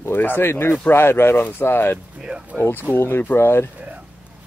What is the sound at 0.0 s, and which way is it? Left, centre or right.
Speech, left.